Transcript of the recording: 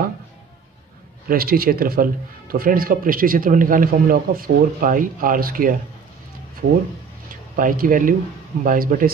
पृष्ठीय क्षेत्रफल। तो फ्रेंड्स इसका पृष्ठीय क्षेत्रफल निकालने फॉर्मूला होगा 4 पाई are square. 4 पाई की वैल्यू 22/7।